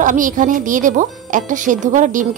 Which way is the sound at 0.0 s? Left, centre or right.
Right.